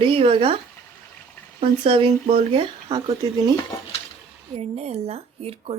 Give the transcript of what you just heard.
ಇವಾಗ ಒಂದು ಸರ್ವಿಂಗ್ ಬೌಲ್ಗೆ ಹಾಕೋತಿದ್ದೀನಿ. ಎಣ್ಣೆ ಎಲ್ಲ ಹೀರ್ಕೊಳ್ಳೋ.